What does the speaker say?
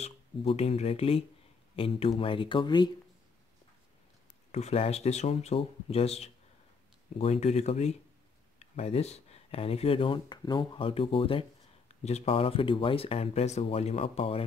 Booting directly into my recovery to flash this ROM. So just go into recovery by this, and if you don't know how to go that, just power off your device and press the volume up, power.